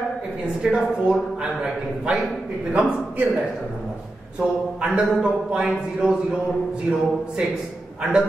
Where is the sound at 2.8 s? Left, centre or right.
Right.